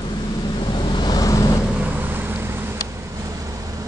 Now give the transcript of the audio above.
(no speech)